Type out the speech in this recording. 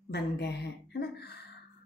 बन गए हैं, है ना।